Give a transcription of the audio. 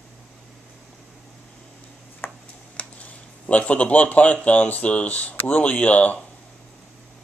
Like for the blood pythons, there's really